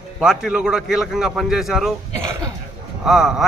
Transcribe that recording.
పార్టీలో కూడా కీలకంగా పనిచేశారు.